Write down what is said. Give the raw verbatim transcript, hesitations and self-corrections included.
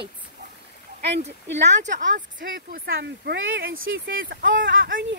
And Elijah asks her for some bread, and she says, oh, I only